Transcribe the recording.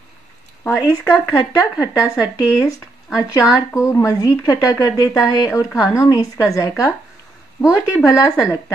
और इसका खट्टा खट्टा सा टेस्ट अचार को मज़ीद खट्टा कर देता है और खानों में इसका जायका बहुत ही भला सा लगता है।